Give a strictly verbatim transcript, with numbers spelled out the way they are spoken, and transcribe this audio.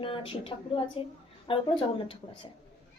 শিব ঠাকুরও আছে, আর ওপরে জগন্নাথ ঠাকুর আছে।